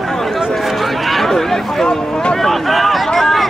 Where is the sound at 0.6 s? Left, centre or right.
Centre.